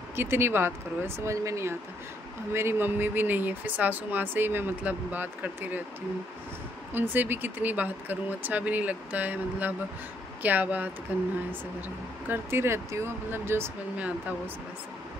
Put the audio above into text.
कितनी बात करो, ये समझ में नहीं आता। और मेरी मम्मी भी नहीं है, फिर सासू माँ से ही मैं मतलब बात करती रहती हूँ, उनसे भी कितनी बात करूँ, अच्छा भी नहीं लगता है, मतलब क्या बात करना है, ऐसे करके करती रहती हूँ, मतलब जो समझ में आता है वो सब ऐसा।